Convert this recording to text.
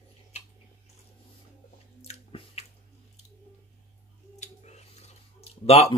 That